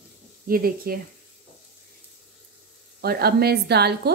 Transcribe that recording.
ये देखिए, और अब मैं इस दाल को